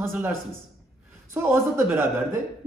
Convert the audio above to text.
Hazırlarsınız. Sonra o hazırlıkla beraber de